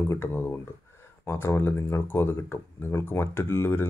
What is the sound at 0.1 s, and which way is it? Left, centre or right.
Speech, left.